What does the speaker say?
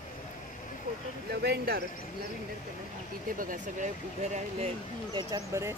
Lavender. Lavender colour. इथे बघा, सगळे उभे राहिले, त्याच्यात बरेच.